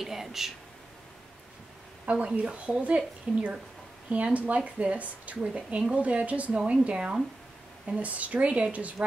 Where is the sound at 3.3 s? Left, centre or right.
Centre.